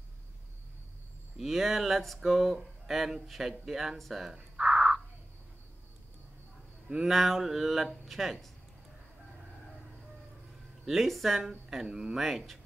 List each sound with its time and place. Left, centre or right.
1.4 s speech: centre
7.1 s mantra: centre
10.9 s mantra: centre
11.7 s speech: centre
12.2 s mantra: centre